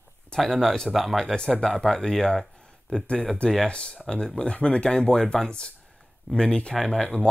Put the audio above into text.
Take no notice of that, mate. They said that about the DS, and when the Game Boy Advance Mini came out, the